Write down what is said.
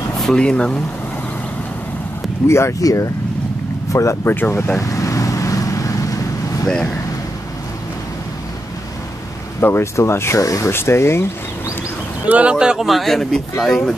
Flinan. We are here for that bridge over there. There. But we're still not sure if we're staying. Doon na lang tayo kumain. We're gonna be flying the